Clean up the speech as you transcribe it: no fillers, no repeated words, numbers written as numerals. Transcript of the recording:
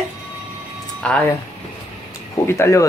아야, 호흡이 딸려가.